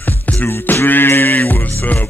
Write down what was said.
2, 3, what's up?